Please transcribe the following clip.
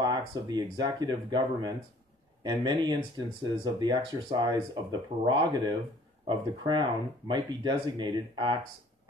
Acts of the executive government and many instances of the exercise of the prerogative of the Crown might be designated acts.